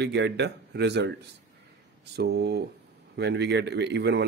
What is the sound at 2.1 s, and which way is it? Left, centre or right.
Speech, right.